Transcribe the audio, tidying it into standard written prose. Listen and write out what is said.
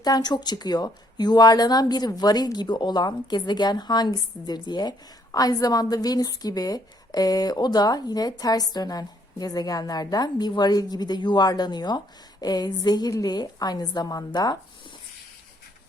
Çok çıkıyor. Yuvarlanan bir varil gibi olan gezegen hangisidir diye. Aynı zamanda Venüs gibi o da yine ters dönen gezegenlerden, bir varil gibi de yuvarlanıyor. Zehirli aynı zamanda.